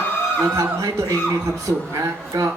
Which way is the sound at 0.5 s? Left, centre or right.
Right.